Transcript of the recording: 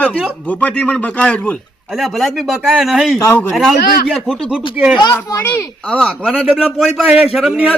ભૂપતિ મને બકાયો જ બોલ. અલ્યા ભલા આદમી, બકાયા નહીં. કાહું કર્યું? રાહુલભાઈ યાર ખોટું ખોટું કે. આવા આગવાના ડબલા પોણી પાસે શરમ નહીં.